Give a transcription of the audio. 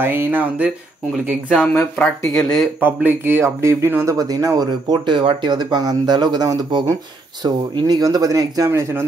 லைனாக வந்து உங்களுக்கு எக்ஸாமு, ப்ராக்டிக்கலு, பப்ளிக்கு அப்படி இப்படின்னு வந்து பார்த்தீங்கன்னா ஒரு போட்டு வாட்டி வதைப்பாங்க. அந்த அளவுக்கு தான் வந்து போகும். ஸோ இன்றைக்கி வந்து பார்த்தீங்கன்னா எக்ஸாமினேஷன் வந்து.